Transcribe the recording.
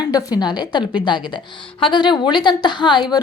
Finale ತಲುಪಿದ್ದಾಗಿದೆ. ಹಾಗಾದರೆ ಉಳಿದಂತಹ ಐವರು.